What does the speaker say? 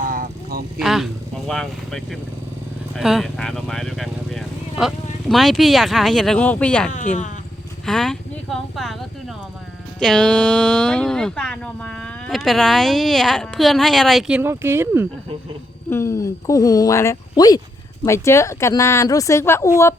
ของกิน อ่ะ ว่างๆไปขึ้นไป เออ หาหน่อไม้ด้วยกันครับพี่ เออไม่พี่อยากหาเห็ดระโงกพี่อยากกินฮะ มีของป่าก็คือหน่อไม้ เจอ ก็อยู่ในป่าหน่อไม้ ไม่เป็นไรอะเพื่อนให้อะไรกินก็กิน คู่หูมาแล้ว อุ้ยไม่เจอกันนานรู้สึกว่าอวบ